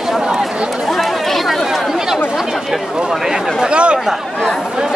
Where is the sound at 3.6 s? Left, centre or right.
Right.